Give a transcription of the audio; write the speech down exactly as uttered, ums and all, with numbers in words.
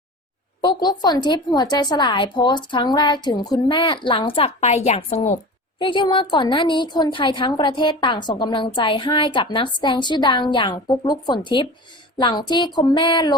ปุ๊กลุกฝนทิพย์หัวใจสลายโพสต์ครั้งแรกถึงคุณแม่หลังจากไปอย่างสงบ เรียกได้ว่าก่อนหน้านี้คนไทยทั้งประเทศต่างส่งกำลังใจให้กับนักแสดงชื่อดังอย่างปุ๊กลุกฝนทิพย์หลังที่คุณแม่